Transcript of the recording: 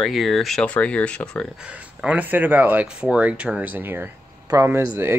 Right here, shelf right here, shelf right here. I want to fit about like 4 egg turners in here. Problem is the egg